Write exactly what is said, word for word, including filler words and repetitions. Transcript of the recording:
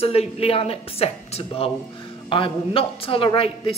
Absolutely unacceptable. I will not tolerate this.